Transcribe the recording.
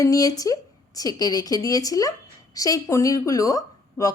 নিয়েছি, ছেঁকে রেখে দিয়েছিলাম। সেই পনিরগুলো।